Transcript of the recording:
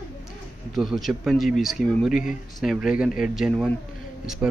256 GB इसकी memory है। Snapdragon 8 Gen 1 इस पर।